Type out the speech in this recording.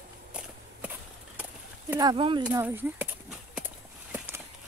E lá vamos nós, né?